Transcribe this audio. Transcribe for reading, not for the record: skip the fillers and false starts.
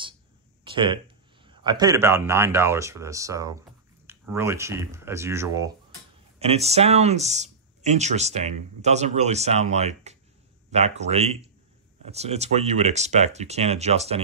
Kit. I paid about $9 for this, so really cheap as usual. And it sounds interesting. It doesn't really sound like that great. It's what you would expect. You can't adjust any.